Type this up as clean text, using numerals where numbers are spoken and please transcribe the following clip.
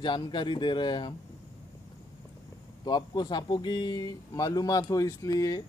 जानकारी दे रहे हैं हम। तो आपको सांपों की मालूमात हो इसलिए।